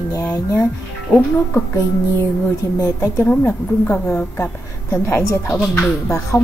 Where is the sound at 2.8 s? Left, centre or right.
Left.